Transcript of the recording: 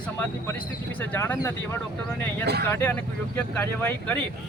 સમાજની પરિસ્થિતિ વિશે જાણ જ નથી એવા ડૉક્ટરોને અહીંયાથી કાઢે અને યોગ્ય કાર્યવાહી કરી.